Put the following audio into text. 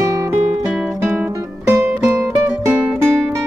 (no speech)